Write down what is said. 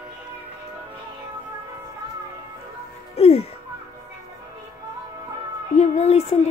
Ugh. You really send